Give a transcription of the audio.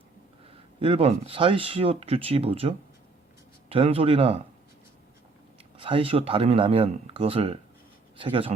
1번 사이시옷 규칙이 뭐죠? 된소리나 사이시옷 발음이 나면 그것을 새겨.